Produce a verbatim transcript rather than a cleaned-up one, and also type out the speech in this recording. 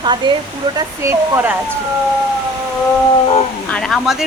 ছাদে পুরোটা সেট করা আছে। আর আমাদের।